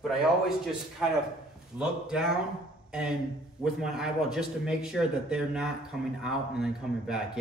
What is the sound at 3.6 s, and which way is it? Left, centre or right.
A man's voice, centre.